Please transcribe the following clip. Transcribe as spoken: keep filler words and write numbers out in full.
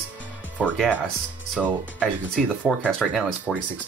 for gas. So as you can see, the forecast right now is forty-six.